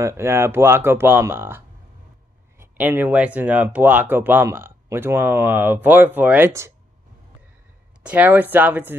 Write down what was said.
Barack Obama. In the election of Barack Obama. Which one vote for it? Terrorist officer.